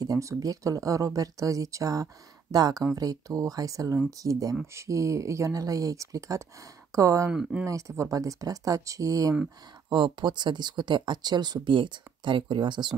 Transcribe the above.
Subiectul. Robert zicea, da, când vrei tu, hai să-l închidem. Și Ionela i-a explicat că nu este vorba despre asta, ci pot să discute acel subiect, tare curioasă sunt.